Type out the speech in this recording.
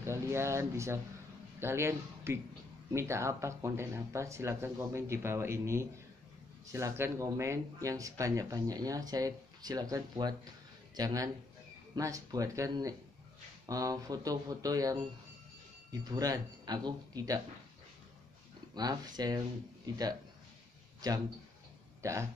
Kalian minta apa, konten apa, silakan komen di bawah ini. Silakan komen yang sebanyak-banyaknya. Saya silakan buat, jangan Mas buatkan foto-foto yang hiburan. Aku tidak, maaf, saya tidak jam. Dah.